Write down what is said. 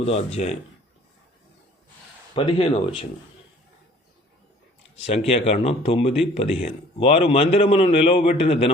అధ్యాయం 15వ వచనం, సంఖ్యాకాండం 9:15. వారు మందిరమును నిలవబెట్టిన.